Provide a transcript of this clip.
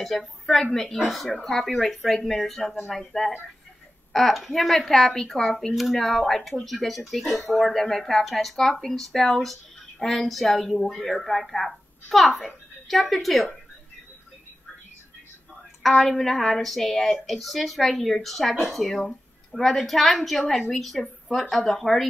A fragment use or copyright fragment or something like that. Hear my pappy coughing. You know, I told you guys I think before that my pap has coughing spells, and so you will hear my pap coughing. Chapter 2. I don't even know how to say it. It's just right here. It's chapter 2. By the time Joe had reached the foot of the hardy